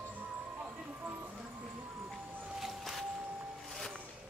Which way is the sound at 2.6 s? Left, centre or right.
Centre.